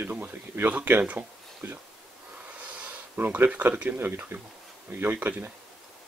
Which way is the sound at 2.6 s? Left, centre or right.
Right.